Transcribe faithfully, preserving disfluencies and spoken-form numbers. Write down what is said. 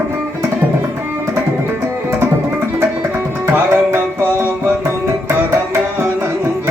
పరమ పావనుని పరమానందు.